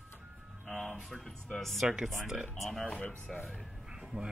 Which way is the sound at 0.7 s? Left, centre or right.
Centre.